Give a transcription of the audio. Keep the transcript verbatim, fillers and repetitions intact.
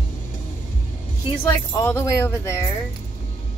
He's like all the way over there.